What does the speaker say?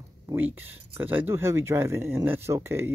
weeks, because I do heavy driving and that's okay.